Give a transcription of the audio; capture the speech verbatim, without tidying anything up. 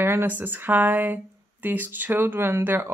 Awareness is high. These children, they're